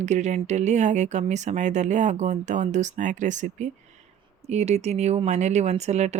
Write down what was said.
ಇಂಗ್ರೀಡಿಯೆಂಟಲ್ಲಿ ಹಾಗೆ ಕಮ್ಮಿ ಸಮಯದಲ್ಲಿ ಆಗುವಂಥ ಒಂದು ಸ್ನ್ಯಾಕ್ ರೆಸಿಪಿ. ಈ ರೀತಿ ನೀವು ಮನೇಲಿ ಒಂದ್ಸಲ.